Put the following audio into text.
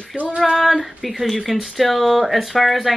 FuelRod, because you can still, as far as I